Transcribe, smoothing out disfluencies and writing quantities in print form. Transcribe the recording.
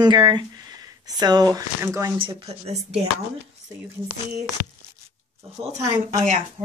So I'm going to put this down so you can see the whole time. Oh yeah,